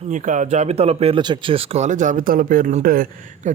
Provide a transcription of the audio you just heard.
ఇక జాబితాలో పేర్లు చెక్ చేసుకోవాలి. జాబితాలో పేర్లు ఉంటే.